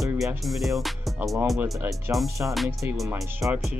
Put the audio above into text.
3 reaction video, along with a jump shot mixtape with my sharpshooter.